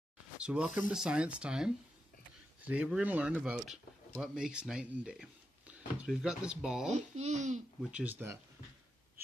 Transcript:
So welcome to Science Time. Today we're going to learn about what makes night and day. So we've got this ball, which is the